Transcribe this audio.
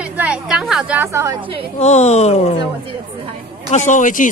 对，刚好就要收回去。哦。这是我自己的自嗨。啊，收回去。